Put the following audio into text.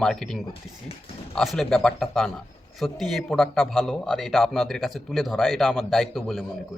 Marketing করতেছি। আসলে ব্যাপারটা তা না, সত্যি এই প্রোডাক্টটা ভালো আর এটা আপনাদের কাছে তুলে ধরা এটা আমার দায়িত্ব বলে মনে করি।